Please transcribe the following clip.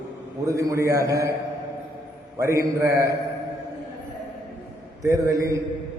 உறுதிமொழியாக வருகின்ற தேர்தலில்.